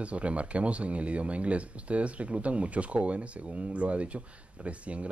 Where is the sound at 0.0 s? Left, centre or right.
Right.